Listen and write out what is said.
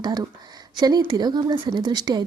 శని తిరోగమన శని దృష్టి.